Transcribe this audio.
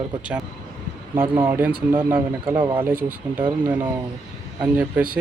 వరకు వచ్చాను. నాకు నా ఆడియన్స్ ఉన్నారు, నా వెనకాల వాళ్ళే చూసుకుంటారు నేను అని చెప్పేసి.